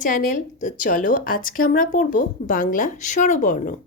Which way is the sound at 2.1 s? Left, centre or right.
Left.